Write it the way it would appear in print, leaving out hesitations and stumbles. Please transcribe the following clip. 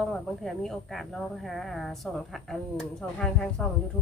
ว่าบางเทื่อมีโอกาสลองหาส่งทางช่อง YouTube.